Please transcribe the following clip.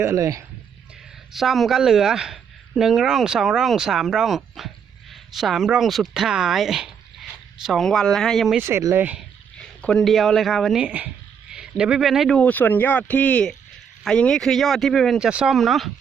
อะเลย ซ่อมก็เหลือหนึ่งร่องสองร่องสามร่อง สามร่องสุดท้าย2 วันแล้วฮะยังไม่เสร็จเลย คนเดียวเลยค่ะวันนี้ เดี๋ยวพี่เพนให้ดูส่วนยอดที่อย่างนี้คือยอดที่พี่เพนจะซ่อมเนาะ